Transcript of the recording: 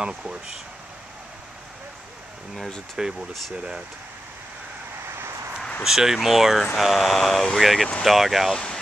Of course. And there's a table to sit at. We'll show you more. We gotta get the dog out.